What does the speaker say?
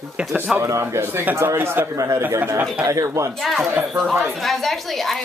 Oh no, I'm good. It's already stuck in my head again now. I hear once. Yeah, it's awesome. I was actually, I.